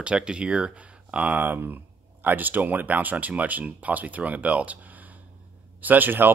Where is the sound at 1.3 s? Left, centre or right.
Right.